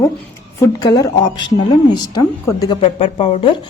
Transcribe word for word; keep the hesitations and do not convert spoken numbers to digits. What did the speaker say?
Food colour optional, మీ ఇష్టం. కొద్దిగా pepper powder.